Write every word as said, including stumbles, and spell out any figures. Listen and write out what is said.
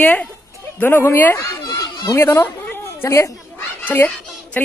दोनों घूमिए, घूमिए दोनों, चलिए चलिए। चलिए।